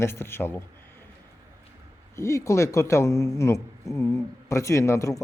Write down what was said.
Не стирчало. І коли котел, ну, працює на дрова,